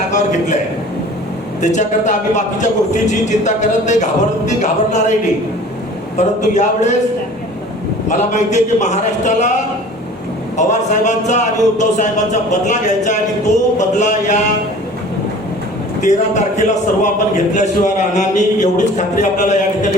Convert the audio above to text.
अंगावर घेतलंय. त्याच्याकरता आम्ही बाकीच्या गोष्टींची चिंता करत नाही, घाबरत नाही, घाबरणारही नाही. परंतु यावेळेस मला माहिती आहे की महाराष्ट्राला पवार साहेबांचा आणि उद्धव साहेबांचा बदला घ्यायचा आणि तो बदला या 13 तारखेला सर्व आपण घेतल्याशिवाय राहणार नाही, एवढीच खात्री आपल्याला या ठिकाणी.